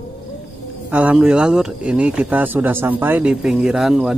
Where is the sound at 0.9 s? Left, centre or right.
Centre.